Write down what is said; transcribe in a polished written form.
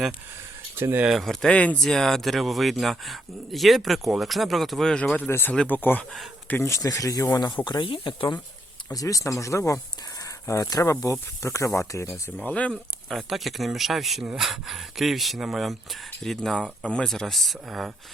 Це не гортензія деревовидна. Є прикол. Якщо, наприклад, ви живете десь глибоко в північних регіонах України, то, звісно, можливо, треба було б прикривати її на зиму. Але так як Немішаївщина, Київщина моя рідна, ми зараз.